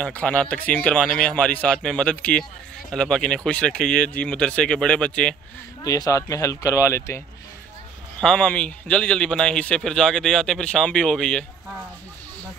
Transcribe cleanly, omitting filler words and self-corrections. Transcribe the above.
खाना तकसीम करवाने में हमारी साथ में मदद की। अल्लाह पाक इन्हें खुश रखे। ये जी मदरसे के बड़े बच्चे हैं तो ये साथ में हेल्प करवा लेते हैं। हाँ मामी, जल्दी जल्दी बनाएं हिस्से, फिर जाके दे आते हैं, फिर शाम भी हो गई है। हाँ।